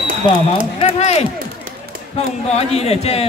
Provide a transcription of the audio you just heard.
Bỏ bóng rất hay, không có gì để chê.